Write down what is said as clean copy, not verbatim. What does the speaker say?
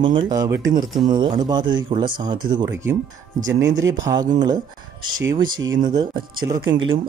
രോമങ്ങൾ വെട്ടി നിർത്തുന്നത് അണുബാധയ്ക്കുള്ള സാധ്യത കുറയ്ക്കും. ജനനേന്ദ്രിയ ഭാഗങ്ങൾ ഷേവ് ചെയ്യുന്നത് ചിലർക്കെങ്കിലും